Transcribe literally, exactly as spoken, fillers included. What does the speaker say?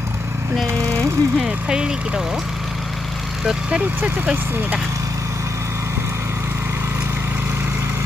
오늘 달리기로 로타리 쳐주고 있습니다.